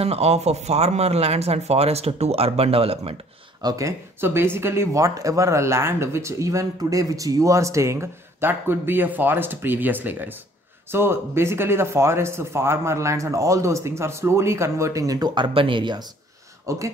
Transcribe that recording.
Of farmer lands and forest to urban development. Okay, so basically whatever a land which even today which you are staying, that could be a forest previously, guys. So basically the forests, farmer lands and all those things are slowly converting into urban areas. Okay.